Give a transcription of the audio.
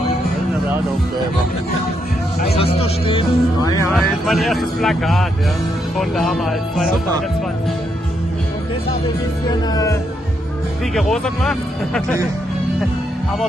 Was hast du stehen? Freiheit. Mein erstes Plakat, ja, von damals, 2021. Und das habe ich ein bisschen rigoroser gemacht. Okay. Aber